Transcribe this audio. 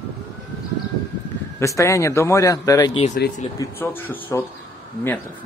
Расстояние до моря, дорогие зрители, 500-600 метров.